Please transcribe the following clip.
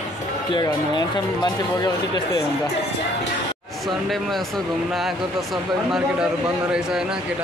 के गर्नु, ह्यान्डसम मान्छे बोकेपछि त्यस्तै हुन्छ। सन्डेमा यसो घुम्न आएको त सबै मार्केटहरू बन्द रहेछ होइन केटा।